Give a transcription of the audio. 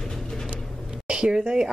Here they